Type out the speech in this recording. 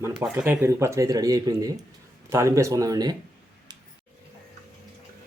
మన పొట్లకాయ పెరుగు పచ్చడి అయితే రెడీ అయిపోయింది. తాలింపు వేసుకుందామండి.